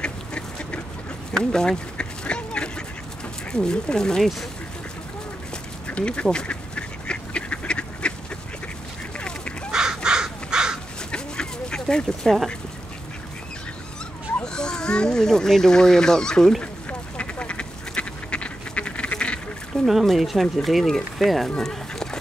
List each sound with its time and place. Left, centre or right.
0.0 s duck: centre
1.4 s a sound: centre
3.5 s speech: centre
5.9 s speech: left
6.3 s duck: left
9.7 s crow: centre
11.1 s dog: centre
14.4 s a child's voice: centre
17.2 s duck: left
19.9 s speech: centre
21.5 s a sound: centre